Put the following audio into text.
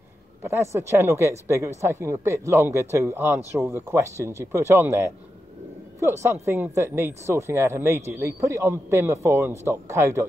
But as the channel gets bigger, it's taking a bit longer to answer all the questions you put on there. If you've got something that needs sorting out immediately, put it on bimmerforums.co.uk.